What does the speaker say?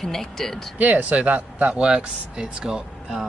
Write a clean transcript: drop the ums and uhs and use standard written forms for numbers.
Connected. Yeah, so that works. It's got